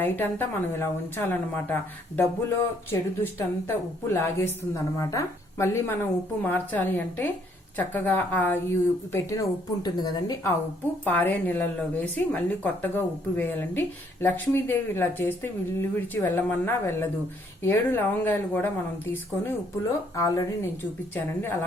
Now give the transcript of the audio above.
Night అంతా మనం ఇలా ఉంచాలన్నమాట. డబ్బులో చెడు దుష్టి అంతా ఉప్పు లాగేస్తుంది అనమాట. మళ్ళీ మనం ఉప్పు మార్చాలి అంటే చక్కగా ఈ పెట్టిన ఉప్పు ఉంటుంది కదండి, ఆ ఉప్పు పారే నీళ్ళల్లో వేసి మళ్ళీ కొత్తగా ఉప్పు వేయాలండి. లక్ష్మీదేవి ఇలా చేస్తే ఇల్లు విడిచి వెళ్ళమన్నా వెళ్ళదు. 7 లవంగాయలు కూడా మనం తీసుకొని ఉప్పులో ఆల్రెడీ నేను చూపించానండి. అలా.